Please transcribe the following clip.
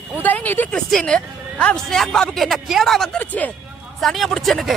Udhayanidhi Christian snake பாபுக்கு என்ன கேடா வந்துருச்சு? சனியை பிடிச்சனுக்கு.